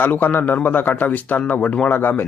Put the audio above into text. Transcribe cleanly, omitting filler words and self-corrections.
તાલુકાના નર્મદા કાંઠા વિસ્તારના વઢવાણા ગામે.